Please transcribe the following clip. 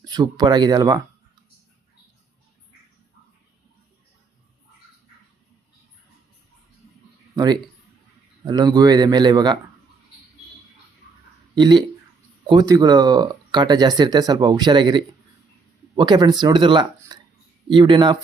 ಸೂಪರಾಗಿದೆ ಅಲ್ವಾ? ನೋಡಿ, ಅಲ್ಲೊಂದು ಗುಹೆ ಇದೆ ಮೇಲೆ. ಇವಾಗ ಇಲ್ಲಿ ಕೋತಿಗಳು ಕಾಟ ಜಾಸ್ತಿ ಇರುತ್ತೆ, ಸ್ವಲ್ಪ ಹುಷಾರಾಗಿರಿ. ಓಕೆ ಫ್ರೆಂಡ್ಸ್, ನೋಡಿದ್ರಲ್ಲ ಈ ವಿಡಿಯೋನ.